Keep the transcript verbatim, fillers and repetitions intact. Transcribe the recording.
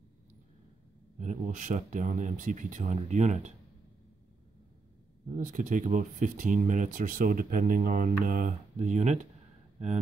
And it will shut down the M C P two hundred unit. And this could take about fifteen minutes or so depending on uh, the unit. And